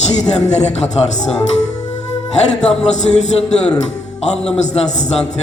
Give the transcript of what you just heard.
Çiğdemlere katarsın. Her damlası hüzündür alnımızdan sızan.